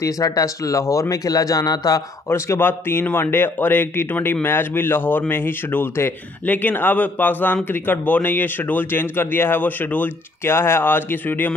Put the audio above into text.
तीसरा टेस्ट लाहौर में खेला जाना था और उसके बाद 3 वनडे और एक T20 match भी लाहौर में ही शेड्यूल थे। लेकिन अब पाकिस्तान क्रिकेट बोर्ड ने ये शेड्यूल चेंज कर दिया है। वो शेड्यूल क्या है, आज की इस वीडियो में।